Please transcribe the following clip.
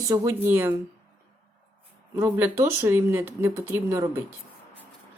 Сьогодні роблять то, що їм не потрібно робити.